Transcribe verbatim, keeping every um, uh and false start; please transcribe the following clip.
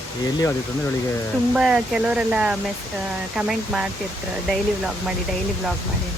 ಎಲ್ಲಿ ಹೋದಿತ್ತು ಅಂದ್ರೆ ಅವಳಿಗೆ. ತುಂಬ ಕೆಲವರೆಲ್ಲ ಮೆಸ್ ಕಮೆಂಟ್ ಮಾಡ್ತಿರ್ತಾರೆ, ಡೈಲಿ ವ್ಲಾಗ್ ಮಾಡಿ, ಡೈಲಿ ವ್ಲಾಗ್ ಮಾಡಿ.